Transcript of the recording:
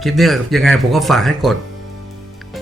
คลิปนี้ยังไงผมก็ฝากให้กด